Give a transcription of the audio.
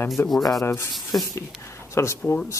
That we're out of 50. So out of